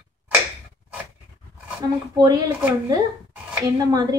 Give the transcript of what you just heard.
நமக்கு பொரியலுக்கு வந்து எந்த மாதிரி